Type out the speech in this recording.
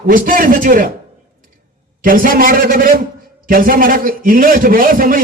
ಉಸ್ತುವಾರಿ ಸಚಿವರು ಕೆಲಸ ಮಾಡ್ಬೇಕಾದ್ರೆ ಕೆಲಸ ಮಾಡಕ್ ಇನ್ನೂ ಅಷ್ಟು ಬಹಳ ಸಮಯ.